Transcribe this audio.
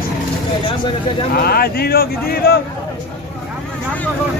हाँ, दी रो, दी रो।